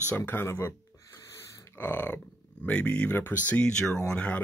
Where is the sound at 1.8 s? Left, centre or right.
Left.